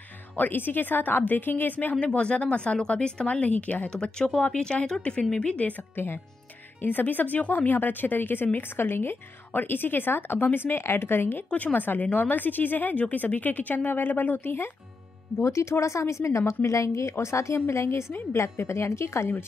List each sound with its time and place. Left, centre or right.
0.4 s speech: left
3.9 s speech: centre
5.9 s speech: left
11.5 s speech: left
15.3 s a woman's voice: left